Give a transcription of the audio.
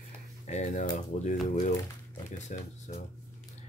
And we'll do the wheel, like I said. So.